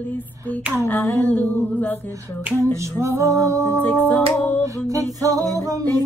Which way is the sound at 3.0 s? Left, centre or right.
Right.